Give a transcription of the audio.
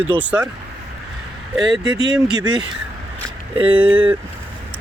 Dostlar, dediğim gibi.